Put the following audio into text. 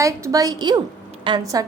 Liked by you? Answer.